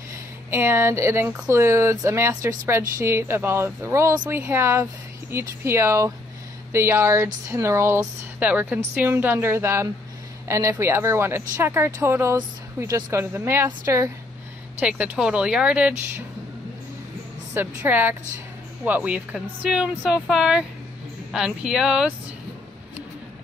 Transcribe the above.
And it includes a master spreadsheet of all of the rolls we have, each PO, the yards and the rolls that were consumed under them. And if we ever want to check our totals, we just go to the master, take the total yardage, subtract what we've consumed so far on POs.